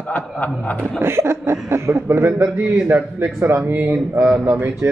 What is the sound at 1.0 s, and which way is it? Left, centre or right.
Speech, right.